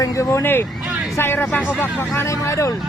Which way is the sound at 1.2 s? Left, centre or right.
Left.